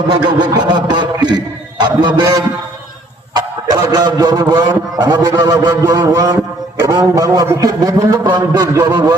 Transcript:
আপনাদের কাছে ক্ষমা প্রার্থী। আপনাদের এলাকার জনগণ, আমাদের এলাকার জনগণ এবং বাংলাদেশের বিভিন্ন প্রান্তের জনগণ।